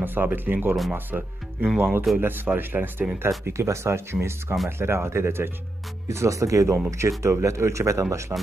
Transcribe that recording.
Sabitliyin qorunması, ünvanlı dövlət sifarişlərinin sisteminin tətbiqi və sair kimi istiqamətləri əhatə edəcək. İclasda qeyd olunub ki, dövlət ölkə vətəndaşlarının.